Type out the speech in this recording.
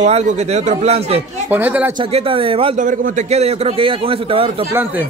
O algo que te dé otro plante. Ponete la chaqueta de Baldo a ver cómo te queda. Yo creo que ya con eso te va a dar otro plante.